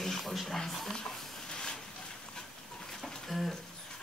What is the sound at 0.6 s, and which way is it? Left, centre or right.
Speech, centre.